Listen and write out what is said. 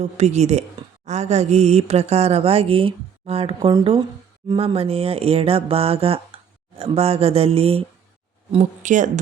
ಒಪ್ಪಿಗಿದೆ. ಹಾಗಾಗಿ ಈ ಪ್ರಕಾರವಾಗಿ ಮಾಡಿಕೊಂಡು ನಿಮ್ಮ ಮನೆಯ ಎಡ ಭಾಗದಲ್ಲಿ ಮುಖ್ಯ.